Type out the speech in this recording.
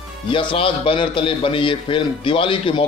Yashraj banner तले बनी ये फिल्म दिवाली के मौके।